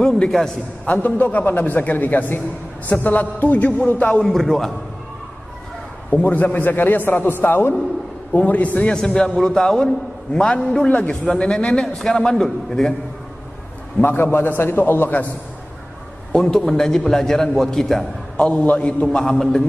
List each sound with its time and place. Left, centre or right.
0.9 s a man's voice: left
4.2 s a man's voice: centre
6.0 s a man's voice: left
8.8 s a man's voice: centre
14.0 s a man's voice: left
16.3 s a man's voice: centre
18.4 s a man's voice: left
19.3 s a man's voice: centre